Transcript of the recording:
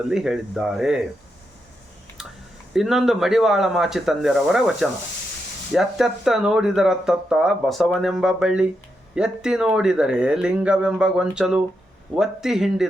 ಹೇಳಿದ್ದಾರೆ. ಇನ್ನೊಂದು ಮಡಿವಾಳ ಮಾಚಿ ತಂದೆರವರ ವಚನ. ಎತ್ತೆತ್ತ ನೋಡಿದರತ್ತತ್ತ ಬಸವನೆಂಬ ಬಳ್ಳಿ, ಎತ್ತಿ ನೋಡಿದರೆ ಲಿಂಗವೆಂಬ ಗೊಂಚಲು, ಒತ್ತಿ ಹಿಂಡಿ.